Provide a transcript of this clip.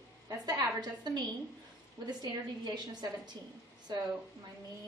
That's the average, that's the mean, with a standard deviation of 17. So my mean